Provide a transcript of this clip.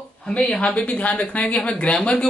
हमें यहाँ पे भी ध्यान रखना है कि हमें ग्रामर के